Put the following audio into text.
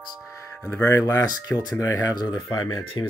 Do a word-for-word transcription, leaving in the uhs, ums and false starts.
And the very last kill team that I have is another five-man team.